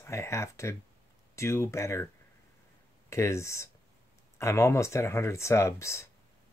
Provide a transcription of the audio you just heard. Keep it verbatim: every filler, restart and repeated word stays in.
I have to do better, 'cause I'm almost at a hundred subs.